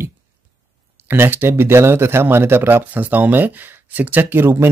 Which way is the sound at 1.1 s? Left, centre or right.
Right.